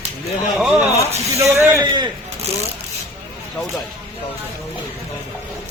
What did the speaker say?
हो, किती जवळ आहे? 14.